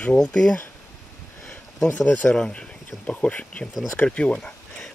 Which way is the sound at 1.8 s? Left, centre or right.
Left.